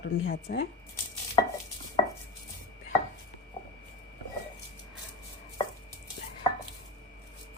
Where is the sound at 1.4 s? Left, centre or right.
Centre.